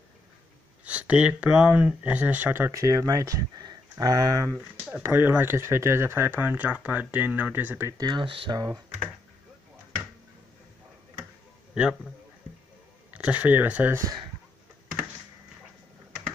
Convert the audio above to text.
Steve Brown, this is a shout out to you, mate. I probably like this video is a £5 jackpot, didn't know this is a big deal, so yep, just for you it is.